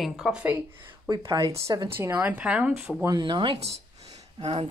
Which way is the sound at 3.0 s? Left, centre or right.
Right.